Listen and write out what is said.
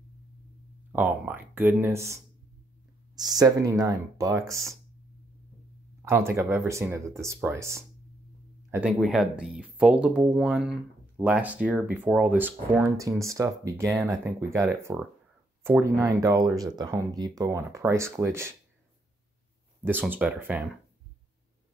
Oh my goodness. 79 bucks. I don't think I've ever seen it at this price. I think we had the foldable one last year before all this quarantine stuff began. I think we got it for $49 at the Home Depot on a price glitch. This one's better, fam.